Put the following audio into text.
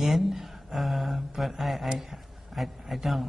But I don't.